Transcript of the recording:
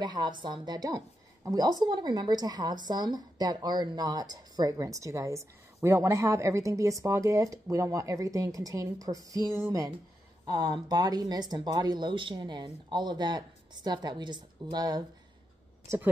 To have some that don't. And we also want to remember to have some that are not fragranced, you guys. We don't want to have everything be a spa gift. We don't want everything containing perfume and body mist and body lotion and all of that stuff that we just love to put.